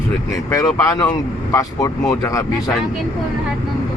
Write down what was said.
Ngayon. Pero paano ang passport mo tsaka visa? Nasa akin po lahat ng.